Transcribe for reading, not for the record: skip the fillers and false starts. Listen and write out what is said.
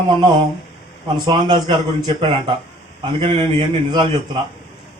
మొన్న మన స్వామిదాస్ గారి గురించి చెప్పాడంట, అందుకని నేను ఇవన్నీ నిజాలు చెప్తున్నా.